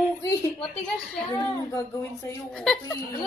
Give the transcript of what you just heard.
Cookie. Matigas siya. Ganun yung gagawin sa'yo, Cookie.